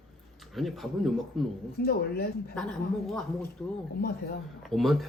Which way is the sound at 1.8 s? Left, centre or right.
Left.